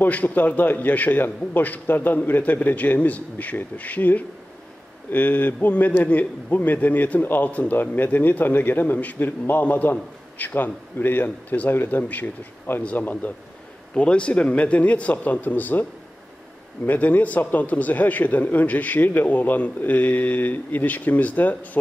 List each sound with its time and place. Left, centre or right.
0.0 s a man's voice: left
13.9 s a man's voice: centre